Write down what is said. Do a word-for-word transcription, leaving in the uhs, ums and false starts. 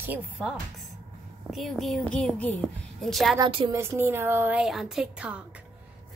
Cute fox. Goo, goo, goo, goo. And shout out to Miss Nina oh eight on TikTok.